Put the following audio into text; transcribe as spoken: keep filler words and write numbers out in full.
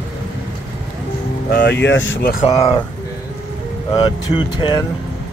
Uh, יש לך uh, two ten.